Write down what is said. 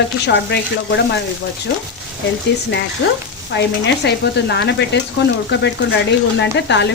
Short బ్రేక్లో కూడా మనం ఇవ్వచ్చు. Healthy snack 5 minutes అయిపోతుంది. నానబెట్టేసుకొని ఉడకబెట్టుకొని రెడీగా ఉందంటే.